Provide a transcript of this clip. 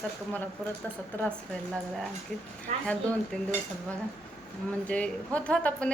सारखं मला परत तसा त्रास व्हायला लागला आणखी ह्या 2-3 दिवसात बघा. म्हणजे होत होता पण.